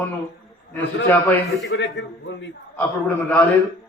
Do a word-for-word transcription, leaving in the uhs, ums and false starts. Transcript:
నేను switch off అయింది, అప్పుడు కూడా మీరు రాలేదు.